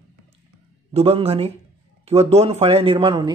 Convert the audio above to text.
दुभंगणे किंवा दोन फळ्या निर्माण होणे.